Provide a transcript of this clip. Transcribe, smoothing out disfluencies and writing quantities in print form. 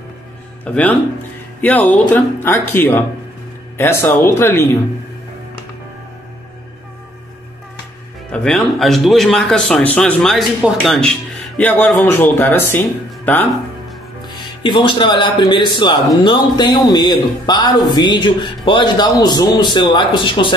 Tá vendo? E a outra aqui, ó. Essa outra linha. Tá vendo? As duas marcações são as mais importantes. E agora vamos voltar assim, tá? E vamos trabalhar primeiro esse lado. Não tenham medo. Para o vídeo, pode dar um zoom no celular que vocês conseguem.